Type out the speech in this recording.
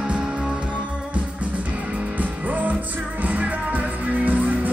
Run to the eyes.